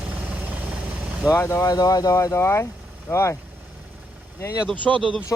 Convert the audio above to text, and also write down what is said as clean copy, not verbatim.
Давай, давай, давай, давай, давай. Давай. Ні, ні, до przodu, do przodu.